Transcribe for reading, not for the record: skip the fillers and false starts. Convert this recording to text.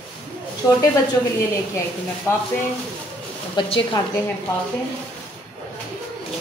छोटे बच्चों के लिए लेके आई थी मैं पापे, तो बच्चे खाते हैं पापे।